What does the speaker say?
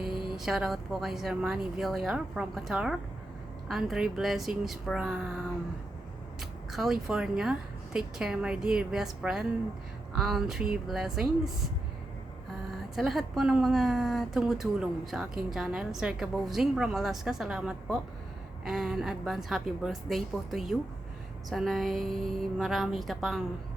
Shout out po kay Sir Manny Villar from Qatar. Andre Blessings from California. Take care, my dear best friend. Andre Blessings. Sa lahat po ng mga tumutulong sa aking channel, Sir Kabozing from Alaska, salamat po. And advance happy birthday po to you. Sana'y marami ka pang